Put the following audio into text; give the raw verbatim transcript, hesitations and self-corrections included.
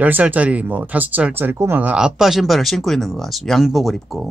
열 살짜리 뭐 다섯 살짜리 꼬마가 아빠 신발을 신고 있는 것 같습니다. 양복을 입고.